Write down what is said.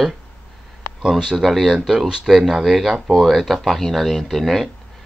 Cuando usted da enter, usted navega por esta página de internet.